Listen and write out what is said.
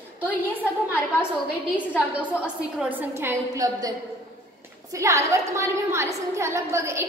तो ये सब हमारे पास हो गई 20,280 करोड़ संख्याएं उपलब्ध। फिलहाल वर्तमान में हमारी संख्या लगभग 1